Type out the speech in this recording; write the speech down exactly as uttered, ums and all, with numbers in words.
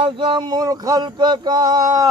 आज़मुल खल्क का।